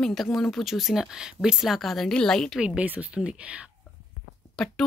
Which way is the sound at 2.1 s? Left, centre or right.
Centre.